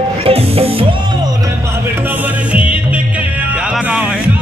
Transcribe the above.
प्याला गांव है।